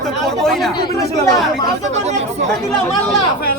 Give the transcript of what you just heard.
করবোই না। কালকে তো নেতৃত্ব দিলাম, মারলাম।